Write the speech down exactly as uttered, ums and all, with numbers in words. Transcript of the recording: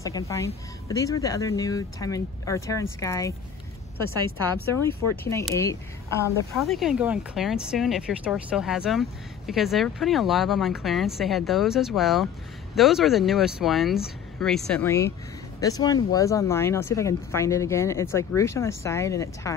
I can find. But these were the other new Time and or Terra and Sky plus size tops. They're only fourteen ninety-eight. Um, they're probably gonna go on clearance soon if your store still has them, because they were putting a lot of them on clearance. They had those as well. Those were the newest ones recently. This one was online. I'll see if I can find it again. It's like ruched on the side and it ties.